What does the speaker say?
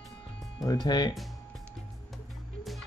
Rotate.